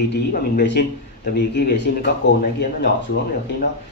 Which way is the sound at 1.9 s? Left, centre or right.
Left.